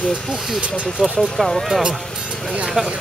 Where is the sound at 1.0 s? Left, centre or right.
Centre.